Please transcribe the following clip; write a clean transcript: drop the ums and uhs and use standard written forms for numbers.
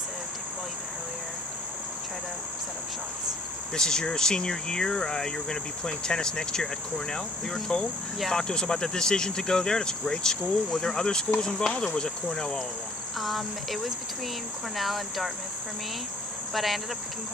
Take the ball even earlier, try to set up shots. This is your senior year. You're going to be playing tennis next year at Cornell, we were told. Yeah. Talk to us about the decision to go there. It's a great school. Were there other schools involved, or was it Cornell all along? It was between Cornell and Dartmouth for me, but I ended up picking